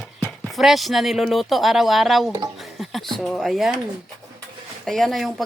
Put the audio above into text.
Fresh na niluluto araw-araw. So, ayan. Ayan na yung